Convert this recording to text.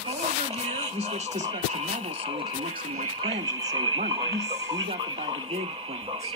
Over here, we switched to Spectrum Mobile so we can mix and match plans and save money. We got the by the gig plans.